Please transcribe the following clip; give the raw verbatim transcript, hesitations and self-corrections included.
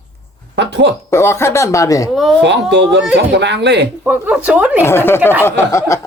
ปัดทั่ว ไปออกขั้นด้านบาดนี่ สองตัวบนสองตัวล่างเลย โอ้ก็ศูนย์นี่มันก็ได้